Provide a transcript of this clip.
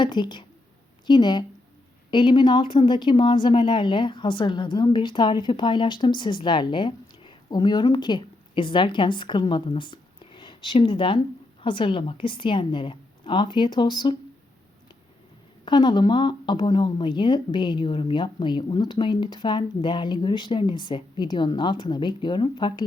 Pratik, yine elimin altındaki malzemelerle hazırladığım bir tarifi paylaştım sizlerle. Umuyorum ki izlerken sıkılmadınız. Şimdiden hazırlamak isteyenlere afiyet olsun. Kanalıma abone olmayı, beğeni yorum yapmayı unutmayın lütfen. Değerli görüşlerinizi videonun altına bekliyorum. Farklı